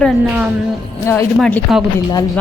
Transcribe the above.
ಇದು ಮಾಡಲಿಕ್ಕಾಗೋದಿಲ್ಲ ಅಲ್ವಾ.